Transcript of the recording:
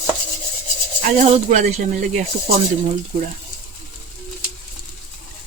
আগে হলুদ গুঁড়া দিয়েছিলাম, এর লেগে একটু কম দিব হলুদ গুঁড়া।